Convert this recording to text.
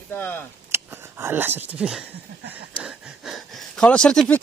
Alah, sertifikat. Kalau sertifikat.